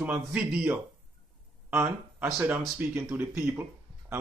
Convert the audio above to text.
My video. And I said I'm speaking to the people.